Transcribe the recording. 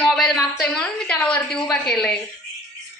Mobile मागतोय म्हणून मी त्याला वरती उभा केलंय.